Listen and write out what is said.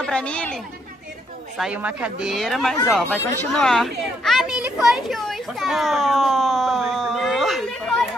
Pra Mili? Saiu uma cadeira, mas ó, vai continuar. A Mili foi justa. Oh. A Mili foi.